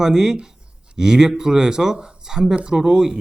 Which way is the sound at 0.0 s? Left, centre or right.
Centre.